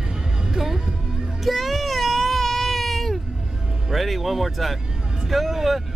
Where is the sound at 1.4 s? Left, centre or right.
Centre.